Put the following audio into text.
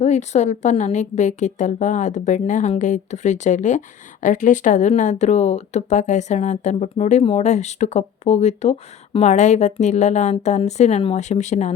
ಇದು ಸ್ವಲ್ಪ ನನಗೆ ಬೇಕಿತ್ತಲ್ವ, ಅದು ಬೆಣ್ಣೆ ಹಾಗೆ ಇತ್ತು ಫ್ರಿಜ್ಜಲ್ಲಿ, ಅಟ್ಲೀಸ್ಟ್ ಅದನ್ನಾದರೂ ತುಪ್ಪ ಕಾಯಿಸೋಣ ಅಂತ ಅಂದ್ಬಿಟ್ಟು. ನೋಡಿ ಮೋಡ ಎಷ್ಟು ಕಪ್ಪೋಗಿತ್ತು, ಮಳೆ ಇವತ್ತು ನಿಲ್ಲಲ್ಲ ಅಂತ ಅನಿಸಿ ನಾನು ವಾಷಿಂಗ್ ಮಿಷಿನ್.